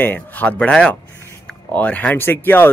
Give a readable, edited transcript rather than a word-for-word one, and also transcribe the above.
हाथ बढ़ाया और हैंडशेक किया।